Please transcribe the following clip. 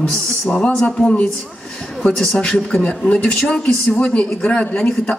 Слова запомнить, хоть и с ошибками. Но девчонки сегодня играют, для них это